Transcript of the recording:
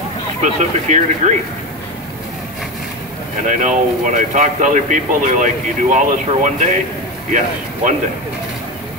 Specific here to greet. And I know when I talk to other people, they're like, you do all this for one day? Yes, one day.